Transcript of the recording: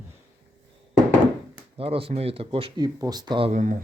Зараз ми її також і поставимо.